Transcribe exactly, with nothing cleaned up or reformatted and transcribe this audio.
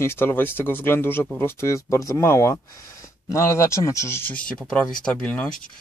Instalować z tego względu, że po prostu jest bardzo mała. No ale zobaczymy, czy rzeczywiście poprawi stabilność.